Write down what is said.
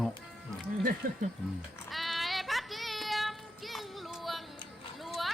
Ai phat thiam king luang lua.